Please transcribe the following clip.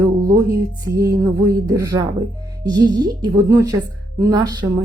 Ідеологію цієї нової держави, її і водночас наше.